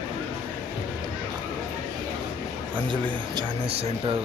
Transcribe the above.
Anjali Chinese Center.